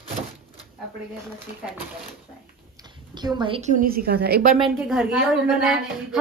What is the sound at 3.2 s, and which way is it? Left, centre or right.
A woman's voice, centre.